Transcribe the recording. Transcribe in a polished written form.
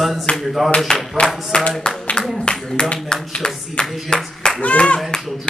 Sons and your daughters shall prophesy. Yes. Your young men shall see visions. Your old men shall dream.